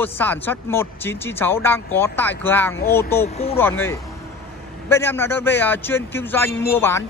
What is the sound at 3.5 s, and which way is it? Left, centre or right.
Speech, centre.